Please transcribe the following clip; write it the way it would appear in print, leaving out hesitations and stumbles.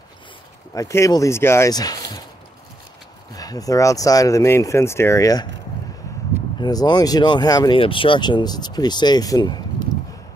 I cable these guys if they're outside of the main fenced area. And as long as you don't have any obstructions, it's pretty safe and